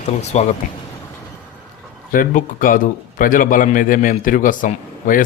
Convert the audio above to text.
స్వాగతం. Red book కాదు, ప్రజల బలం మీదే మేము తిరిగి వస్తాం. వైఎస్.